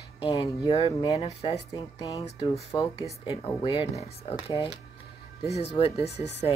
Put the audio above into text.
And you're manifesting things through focus and awareness, okay? This is what this is saying.